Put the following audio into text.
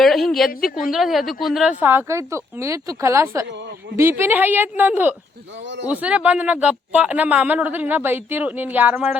ಹಿಂಗೆ ಎದ್ದಿ ಕುಂದ್ರ ಎದ್ದಿ ಕುಂದ್ರ ಸಾಕಾಯ್ತು, ಮೀತು ಖಲಾಸ್. ಬಿಪಿನೇ ಹೈ ಆಯ್ತು ನಂದು. ಉಸಿರೇ ಬಂದು ನಾ ಗಪ್ಪ. ನಮ್ಮ ಮಾಮ ನೋಡಿದ್ರೆ ಇನ್ನ ಬೈತಿರು, ನಿನ್ಗೆ ಯಾರು ಮಾಡ.